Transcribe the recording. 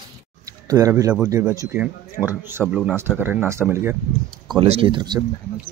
तो यार अभी लगभग 1:30 बज चुके हैं और सब लोग नाश्ता कर रहे हैं। नाश्ता मिल गया कॉलेज की तरफ से।